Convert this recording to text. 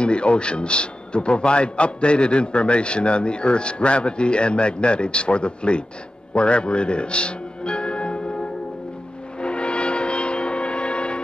The oceans to provide updated information on the Earth's gravity and magnetics for the fleet, wherever it is.